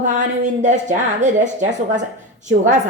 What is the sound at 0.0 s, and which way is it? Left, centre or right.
A woman's voice, right.